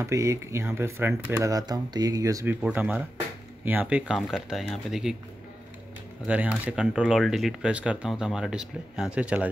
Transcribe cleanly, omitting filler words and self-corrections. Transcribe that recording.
पे एक यहाँ पे फ्रंट पे लगाता हूँ तो एक USB port हमारा यहाँ पे काम करता है। यहाँ पे देखिए, अगर यहाँ से control alt delete press करता हूँ तो हमारा डिस्प्ले यहाँ से चला।